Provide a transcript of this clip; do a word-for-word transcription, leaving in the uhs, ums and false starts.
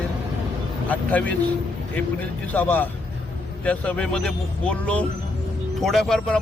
अठ्ठावीस एप्रिलची सभा, त्या सभेमध्ये बो- बोललो थोड्याफार.